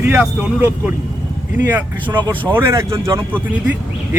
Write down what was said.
ফিরিয়ে আসতে অনুরোধ করি। ইনি কৃষ্ণনগর শহরের একজন জনপ্রতিনিধি।